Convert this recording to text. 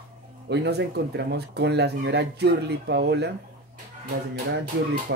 Hoy nos encontramos con la señora Yurli Paola. La señora Yurli